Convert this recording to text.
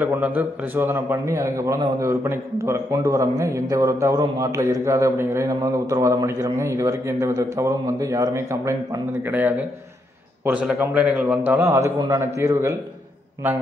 கொண்டு வந்து பரிசோதனை பண்ணி அதுக்கப்புறம் தான் வந்து விற்பனை கொண்டு வரோங்க. எந்த ஒரு தவறும் மாட்டில் இருக்காது அப்படிங்கிறத நம்ம வந்து உத்தரவாதம் அளிக்கிறோங்க. இது வரைக்கும் எந்த வித தவறும் வந்து யாருமே கம்ப்ளைண்ட் பண்ணது கிடையாது. ஒரு சில கம்ப்ளைண்ட்டுகள் வந்தாலும் அதுக்கு உண்டான தீர்வுகள் நாங்கள்.